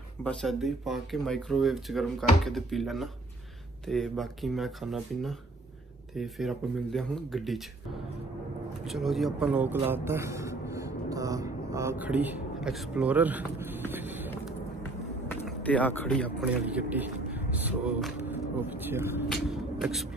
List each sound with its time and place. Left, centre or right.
0.2 s speech: centre
8.8 s a man's voice: centre
15.2 s speech: centre